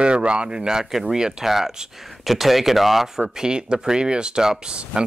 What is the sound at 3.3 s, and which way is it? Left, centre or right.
Speech, centre.